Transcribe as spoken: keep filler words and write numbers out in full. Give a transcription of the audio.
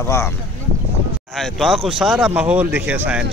अवाम है तो आपको सारा माहौल दिखे।